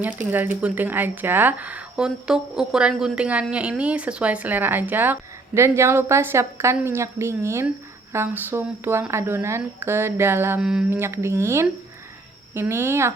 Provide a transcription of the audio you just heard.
Tinggal digunting aja. Untuk ukuran guntingannya ini sesuai selera aja. Dan jangan lupa siapkan minyak dingin. Langsung tuang adonan ke dalam minyak dingin. Ini.